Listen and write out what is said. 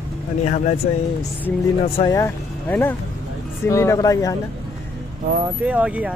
अनि हामीलाई चाहिँ सिम लिन छ यहाँ हैन, सिम लिनको लागि हैन। त्यही अघि।